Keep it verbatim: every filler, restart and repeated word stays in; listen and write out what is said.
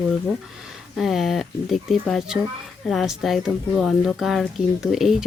বলবো। দেখতেই পাচ্ছ রাস্তা একদম পুরো অন্ধকার, কিন্তু এই।